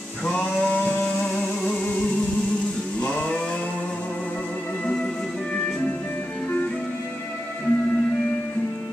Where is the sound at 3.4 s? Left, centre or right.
Centre.